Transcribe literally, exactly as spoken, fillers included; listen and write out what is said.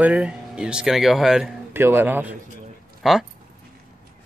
Later, you're just gonna go ahead, peel that off. Huh?